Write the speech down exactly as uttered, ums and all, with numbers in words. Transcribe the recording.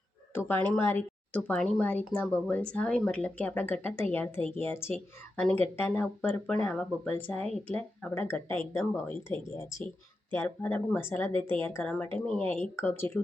તો પાણીમાં આ રીત તો પાણીમાં આ રીતના બબલ્સ આવે, મતલબ કે આપણા ગટ્ટા તૈયાર થઈ ગયા છે અને ગટ્ટાના ઉપર પણ આવા બબલ્સ આવે એટલે આપણા ગટ્ટા એકદમ બોઇલ થઈ ગયા છે. ત્યારબાદ આપણે મસાલા તૈયાર કરવા માટે મેં અહીંયા એક કપ જેટલું.